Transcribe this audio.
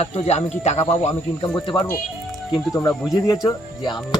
লাগতো যে আমি কি টাকা পাবো, আমি কি ইনকাম করতে পারবো, কিন্তু তোমরা বুঝিয়ে দিয়েছো যে আমি।